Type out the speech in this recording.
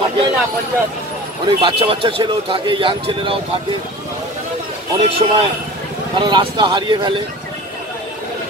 অনেক বাচ্চা বাচ্চা ছেলেও থাকে, ইয়াং ছেলেরাও থাকে। অনেক সময় তারা রাস্তা হারিয়ে ফেলে।